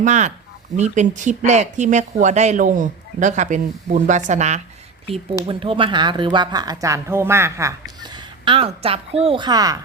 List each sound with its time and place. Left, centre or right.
0.0 s a woman's voice: right